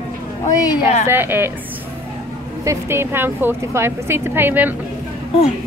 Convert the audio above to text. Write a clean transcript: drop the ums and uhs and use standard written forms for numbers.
Oh yeah. That's it. It's £15.45 receipt of payment.